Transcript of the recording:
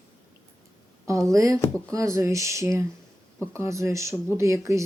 Але показує, що буде якийсь.